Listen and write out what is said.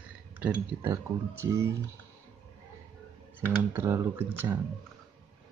Dan kita kunci, jangan terlalu kencang.